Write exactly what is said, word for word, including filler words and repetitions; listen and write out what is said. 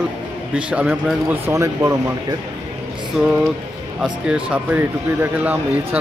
বিশাল, আমি আপনাকে বলছি অনেক বড় মার্কেট। সো আজকে সাপের এটুকুই দেখালাম। এছাড়া।